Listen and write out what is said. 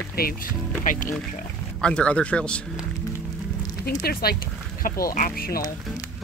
Paved hiking trail. Aren't there other trails? I think there's like a couple optional.